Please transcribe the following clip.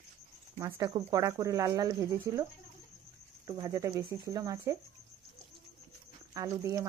মাছটা খুব কড়া করে লাল লাল ভেজেছিল, একটু ভাজাটা বেশি ছিল মাছে। আলু দিয়ে।